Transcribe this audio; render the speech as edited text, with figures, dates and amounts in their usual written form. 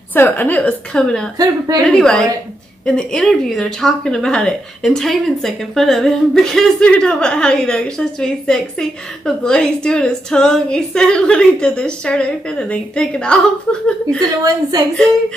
So I knew it was coming up. Could have prepared me for it. In the interview, they're talking about it, and Taemin's making fun of him because they're talking about how, you know, you're supposed to be sexy, but the way he's doing his tongue, he said when he did this shirt open and he took it off. He said it wasn't sexy?